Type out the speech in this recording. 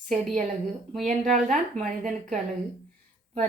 செடி அழகு. முயன்றால்தான் மனிதனுக்கு அழகு.